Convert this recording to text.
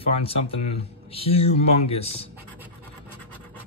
Find something humongous.